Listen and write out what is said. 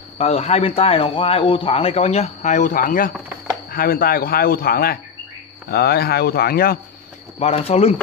Và ở hai bên tai nó có hai ô thoáng này các bác nhá, hai ô thoáng nhá. Hai bên tai có hai ô thoáng này. Đấy, hai ô thoáng nhá. Và đằng sau lưng.